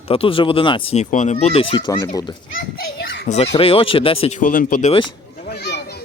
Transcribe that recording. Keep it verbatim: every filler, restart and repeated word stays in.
Та тут же в одинадцять нікого не буде і світла не буде. Закрий очі, десять хвилин подивись.